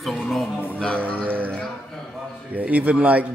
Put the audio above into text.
So normal that. Yeah. Even like.